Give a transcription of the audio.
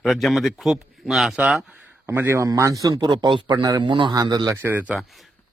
राज्यामध्ये खूप असा म्हणजे मान्सूनपूर्व पाऊस पडणार आहे, म्हणून हा अंदाज लक्षात यायचा.